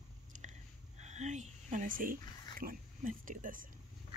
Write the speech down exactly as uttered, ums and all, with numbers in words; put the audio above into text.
Hi, you wanna see? Come on, let's do this.